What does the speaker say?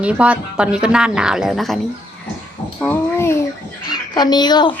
นี้เพราะตอนนี้ก็หน้าหนาวแล้วนะคะนี่ โอ้ย ตอนนี้ก็